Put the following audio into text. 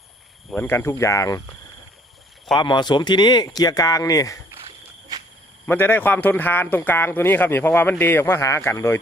เหมือนกันทุกอย่าง ความเหมาะสมทีนี้เกียร์กลางนี่ มันจะได้ความทนทานตรงกลางตัวนี้ครับนี่เพราะว่ามันเดออกมาหากันโดย